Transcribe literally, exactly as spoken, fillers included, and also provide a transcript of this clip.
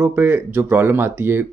पे जो प्रॉब्लम आती है।